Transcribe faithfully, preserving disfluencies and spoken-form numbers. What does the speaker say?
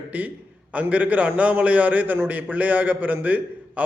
கட்டி அங்கே இருக்கிற அண்ணாமலையாரே தன்னுடைய பிள்ளையாக பிறந்து.